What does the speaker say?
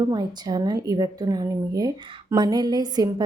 My channel. ಇವತ್ತು ನಾನು ನಿಮಗೆ ಮನೆಯಲ್ಲೇ ಸಿಂಪಲ್.